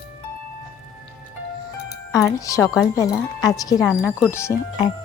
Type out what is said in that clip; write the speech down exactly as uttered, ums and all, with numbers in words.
আর সকালবেলা আজকে রান্না করছি এক।